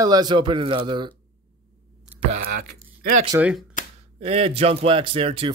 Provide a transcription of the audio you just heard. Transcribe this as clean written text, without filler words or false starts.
Let's open another pack. Actually, junk wax there too.